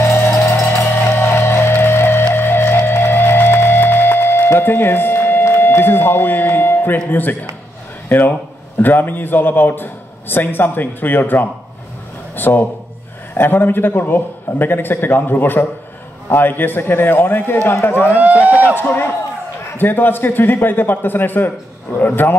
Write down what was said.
The thing is, this is how we create music. Drumming is all about saying something through your drum. So, এখন আমি যেটা করবো, mechanics একটা গান, ধ্রুব sir, I guess এখানে অনেকে গানটা জানেন। তো একটা কাজ করি, যেহেতু আজকে ত্রিদীপ গাইতে পারতেছেন, it's drama.